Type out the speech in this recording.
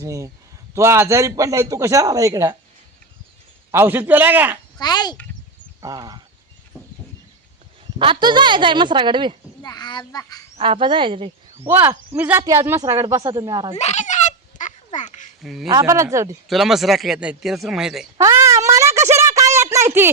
तू आजारी पडलाय, तू कशा आला इकडं? औषध प्याला का? हा. आता जायचं आहे मसरागड बी. आबा जायचं रे. वा, मी जाते आज मसरागड. बसा तुम्ही आराम. आबालाच जाऊ दे. तुला मसरा येत नाही, तिला तर माहित आहे. हा, मला कशाला काय येत नाही ती.